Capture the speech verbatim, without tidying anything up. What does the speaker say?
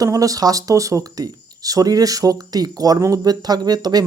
হলো স্বাস্থ্য ও শক্তি। শরীরের শক্তি, কর্ম উদ্বেগ থাকবে, তবে।